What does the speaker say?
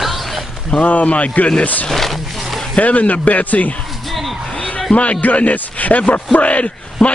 Oh my goodness. Heaven to Betsy. My goodness. And for Fred, my